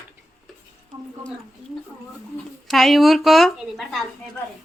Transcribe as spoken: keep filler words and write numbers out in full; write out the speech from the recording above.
సాయి ఊరుకో.